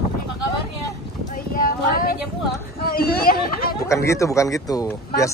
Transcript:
Apa kabarnya? Oh iya, Boleh pinjam uang? Oh iya. Bukan gitu, bukan gitu. Biasa.